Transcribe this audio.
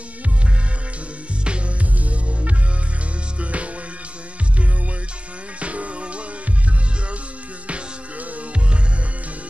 I can't stay away. Can't stay away, can't stay away, can't stay away. Just can't stay away.